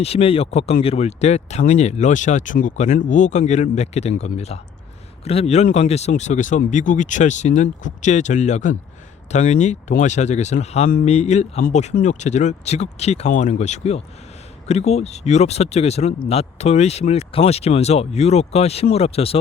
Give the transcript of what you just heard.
힘의 역학관계를 볼 때 당연히 러시아, 중국과는 우호관계를 맺게 된 겁니다. 그래서 이런 관계성 속에서 미국이 취할 수 있는 국제 전략은 당연히 동아시아 지역에서는 한미일 안보 협력 체제를 지극히 강화하는 것이고요. 그리고 유럽 서쪽에서는 나토의 힘을 강화시키면서 유럽과 힘을 합쳐서